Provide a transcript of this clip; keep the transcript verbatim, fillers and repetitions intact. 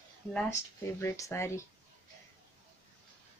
Last favourite sari.